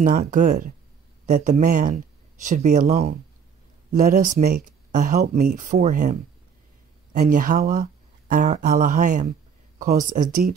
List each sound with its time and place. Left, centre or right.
0.0 s speech: right